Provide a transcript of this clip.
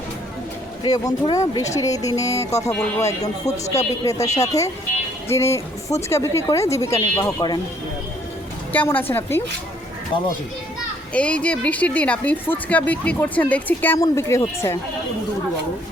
প্রিয় বন্ধুরা, বৃষ্টির এই দিনে কথা বলবো একজন ফুচকা বিক্রেতার সাথে, যিনি ফুচকা বিক্রি করে জীবিকা নির্বাহ করেন। কেমন আছেন আপনি? ভালো আছি। এই যে বৃষ্টির দিন আপনি ফুচকা বিক্রি করছেন, দেখছি কেমন বিক্রি হচ্ছে? মোটামুটি ভালো।